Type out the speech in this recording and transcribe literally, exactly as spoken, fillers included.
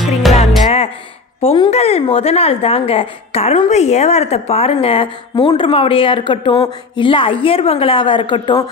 கேட்குறீங்களாங்க? பொங்கல் முத நாள் தாங்க. கரும்பு வியாபாரத்தை பாருங்க. மூன்று மாவடியாக இருக்கட்டும், இல்லை ஐயர் பங்களாவாக இருக்கட்டும்.